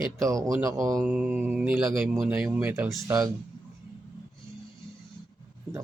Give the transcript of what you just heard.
Ito, una kong nilagay muna yung metal stag.